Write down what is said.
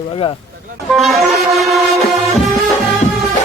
बघा.